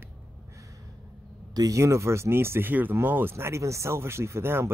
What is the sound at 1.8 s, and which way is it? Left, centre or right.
Speech, right.